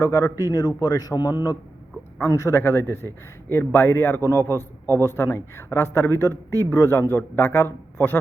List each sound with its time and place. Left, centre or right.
0.0 s speech: left
0.5 s a man's voice: left
2.2 s speech: left